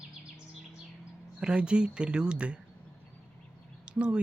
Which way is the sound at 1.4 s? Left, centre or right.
Centre.